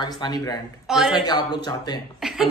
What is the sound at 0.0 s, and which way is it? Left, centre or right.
Speech, centre.